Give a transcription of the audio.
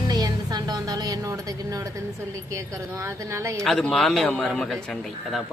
எந்த சண்டை வந்தாலும் என்னோடது என்னோடதுன்னு சொல்லி கேட்கறதும் அதனால அது மாமியார் மருமகள் சண்டை. அதான்.